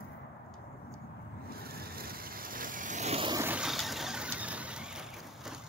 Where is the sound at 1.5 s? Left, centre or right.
Right.